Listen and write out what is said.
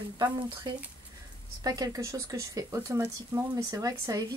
Je vais pas montrer, c'est pas quelque chose que je fais automatiquement, mais c'est vrai que ça évite.